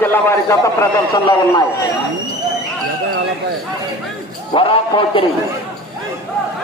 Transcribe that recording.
జిల్లా వారి జత ప్రదర్శనలో ఉన్నాయి. వరా పోకిరి.